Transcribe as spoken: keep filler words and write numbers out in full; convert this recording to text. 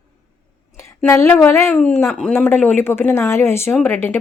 നല്ലപോലെ നമ്മുടെ ലോലിപോപ്പിന്റെ നാല് വശവും ബ്രെഡിന്റെ.